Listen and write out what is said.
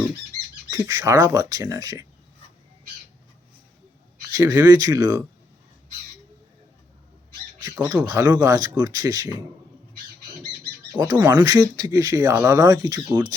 ঠিক সাড়া পাচ্ছে না সে। সে ভেবেছিল যে কত ভালো কাজ করছে সে, কত মানুষের থেকে সে আলাদা কিছু করছে।